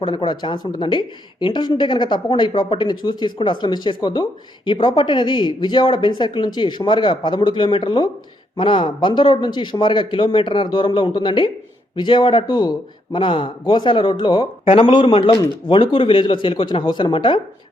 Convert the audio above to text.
కూడా ఛాన్స్ ఉంటుందండి. ఇంట్రెస్ట్ ఉంటే కనుక తప్పకుండా ఈ ప్రాపర్టీని చూసి తీసుకుంటే అసలు మిస్ చేసుకోవద్దు. ఈ ప్రాపర్టీ అనేది విజయవాడ బెంజ్ సర్కిల్ నుంచి సుమారుగా 13 కిలోమీటర్లు, మన బందర్ రోడ్ నుంచి సుమారుగా కిలోమీటర్న్నర దూరంలో ఉంటుందండి. విజయవాడ టు మన గోశాల రోడ్లో పెనమలూరు మండలం వణుకూరు విలేజ్లో సేల్కొచ్చిన హౌస్ అనమాట.